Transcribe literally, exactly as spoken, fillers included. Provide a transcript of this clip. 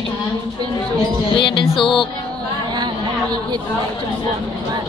อยู่เย็นเป็นสุข มีจิตจง